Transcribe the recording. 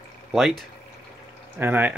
light, and I